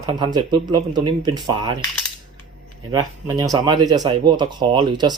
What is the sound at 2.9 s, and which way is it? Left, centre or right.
Speech, centre.